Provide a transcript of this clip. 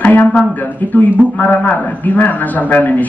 Ayam panggang itu ibu marah-marah. Gimana sampean ini?